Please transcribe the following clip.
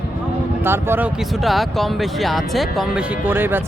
তারপরেও কিছুটা কম বেশি আছে, কম বেশি করে বেচা।